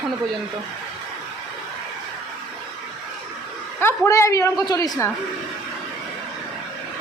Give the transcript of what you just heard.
এখনো পর্যন্ত। হ্যাঁ, পড়ে যাবি, ওরকম করে চলিস না।